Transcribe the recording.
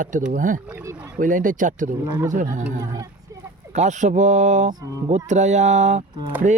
চারটে দেবো, হ্যাঁ, ওই লাইনটায় চারটে দেবো, বুঝতে? হ্যাঁ হ্যাঁ হ্যাঁ। কাশ্যপ গোত্রায়া।